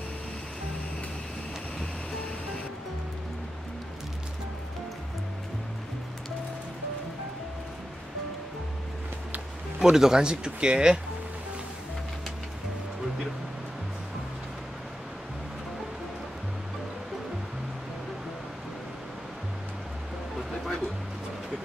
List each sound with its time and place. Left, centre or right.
9.8 s speech: centre